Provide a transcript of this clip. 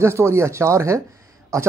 दोस्तों और ये अचार है।